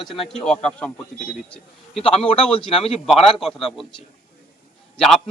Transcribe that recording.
নাকি ওয়াকফ সম্পত্তি থেকে দিচ্ছে, কিন্তু আমি ওটা বলছি না, আমি যে বাড়ার কথাটা বলছি যে।